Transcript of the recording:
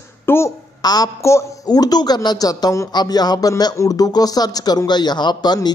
To आपको उर्दू करना चाहता हूं। अब यहाँ पर मैं उर्दू को सर्च करूंगा, यहाँ पर।